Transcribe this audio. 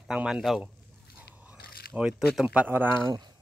Tang Mandau. Oh, itu tempat orang.